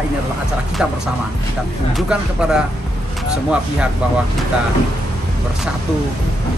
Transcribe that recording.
Ini adalah acara kita bersama. Kita tunjukkan kepada semua pihak bahwa kita bersatu.